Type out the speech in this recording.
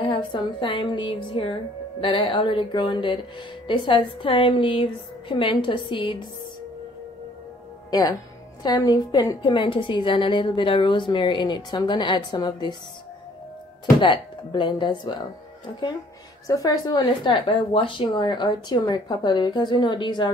I have some thyme leaves here that I already grounded. This has thyme leaves, pimento seeds, yeah, thyme leaf, pimento seeds, and a little bit of rosemary in it. So I'm going to add some of this to that blend as well. Okay, so first we want to start by washing our turmeric properly, because we know these are